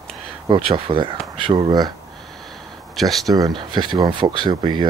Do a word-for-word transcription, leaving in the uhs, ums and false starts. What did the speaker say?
Well chuffed with it. I'm sure uh, Jester and fifty-one Foxy will be uh,